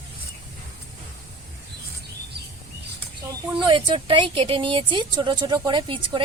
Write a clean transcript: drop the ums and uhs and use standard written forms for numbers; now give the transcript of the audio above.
সম্পূর্ণ এঁচোড়টাই কেটে নিয়েছি, ছোট ছোট করে পিস করে।